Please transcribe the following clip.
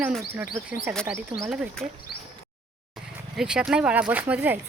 Notification सगळ्यात आधी तुम्हाला भेटेल. रिक्षात नाही बाळा, बसमध्ये जायचं.